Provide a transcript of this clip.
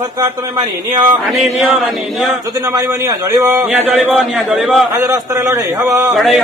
ସରକାର ତୁମେ ମାନି ନିଅ, ମାନି ନିଅ, ମାନି ନିଅ। ଯଦି ନ ମାନିବ ନିଆଁ ଜଳିବ, ନିଆଁ ଜଳିବ, ନିଆଁ ଜଳିବ। ରାଜରାସ୍ତାରେ ଲଢେଇ ହବ, ଲଢେଇ।